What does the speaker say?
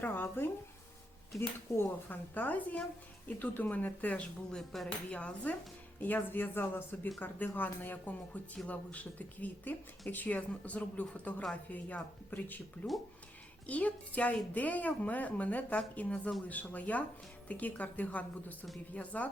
Травень, квіткова фантазія. І тут у мене теж були перев'язи. Я зв'язала собі кардиган, на якому хотіла вишити квіти. Якщо я зроблю фотографію, я причіплю. І ця ідея мене так і не залишила. Я такий кардиган буду собі в'язати.